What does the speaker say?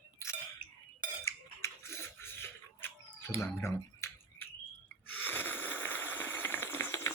สดน้ำพี่น้อง